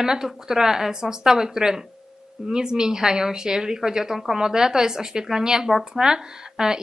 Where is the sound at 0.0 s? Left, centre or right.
Centre.